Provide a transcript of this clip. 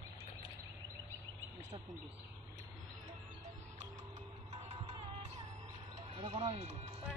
Start কিন্তু। এটা করা হয়নি তো।